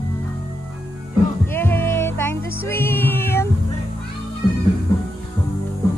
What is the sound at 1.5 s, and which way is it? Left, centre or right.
Music, centre.